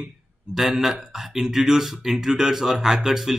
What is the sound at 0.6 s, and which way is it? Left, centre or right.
Speech, centre.